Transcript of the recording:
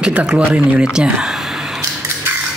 Kita keluarin unitnya.